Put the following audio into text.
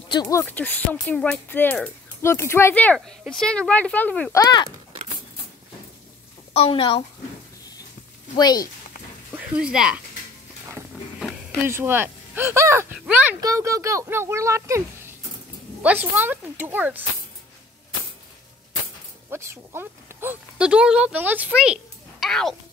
Look, there's something right there. Look, it's right there. It's standing right in front of you. Ah! Oh no. Wait. Who's that? Who's what? Ah! Run! Go, go, go! No, we're locked in. What's wrong with the doors? What's wrong with the door's open. Let's free. Ow!